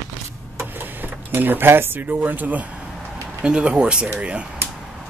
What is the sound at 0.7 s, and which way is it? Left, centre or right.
Speech, right.